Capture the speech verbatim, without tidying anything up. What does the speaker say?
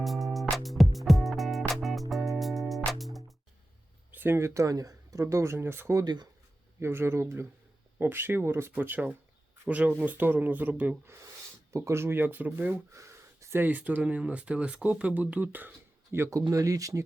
Всім вітання. Продовження сходів я вже роблю. Обшиву розпочав. Уже одну сторону зробив. Покажу, як зробив. З цієї сторони у нас телескопи будуть, як обналічник.